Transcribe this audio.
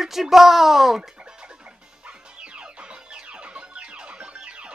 Multibank.